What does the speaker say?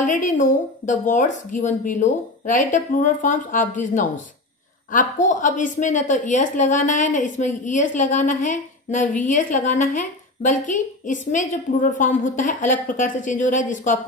Already know the words given below, write the plural forms of these nouns. आपको अब इसमें न तो ES लगाना है, न इसमें ES लगाना है, न VS लगाना है, बल्कि इसमें जो प्लूरल फॉर्म होता है अलग प्रकार से चेंज हो रहा है, जिसको आपको।